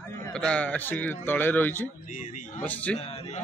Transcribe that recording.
ପୁରା ଆସିକି ତଳେ ରହିଛି, ବସିଛି।